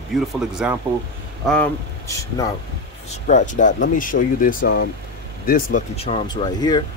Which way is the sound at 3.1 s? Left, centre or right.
Left.